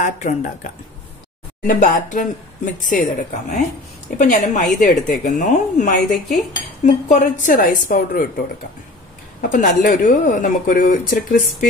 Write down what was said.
Batter ഉണ്ടാക്കാം. പിന്നെ batter mix ചെയ്തെടുക്കാമേ. ഇപ്പൊ ഞാൻ മൈദ എടുത്തേക്കുന്നു. മൈദയ്ക്ക് കുറച്ച് റൈസ് പൗഡർ ഇട്ട് കൊടുക്കാം. അപ്പൊ നല്ലൊരു നമുക്കൊരു ഇച്ചിരി ക്രിസ്പി.